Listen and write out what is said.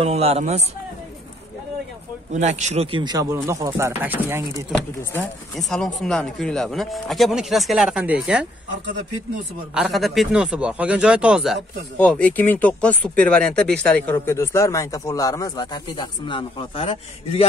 Balonlarimiz 12 широкий yumshoq balonda, holatlari почти yangidek turibdi, do'stlar. Endi salon qismlarini ko'ringlar buni. Aka, buni kraskalari qanday ekan? Orqada пятно si bor. Orqada пятно si bor. Qolgan joyi toza. Top-toza. Xo'p, 2009 super variantda 5 talik korobka, do'stlar, magnitofonlarimiz va torpeda qismlarining holatlari yurgan.